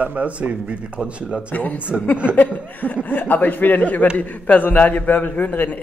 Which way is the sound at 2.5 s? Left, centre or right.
Left.